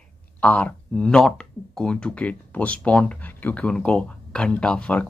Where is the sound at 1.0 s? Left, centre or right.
Centre.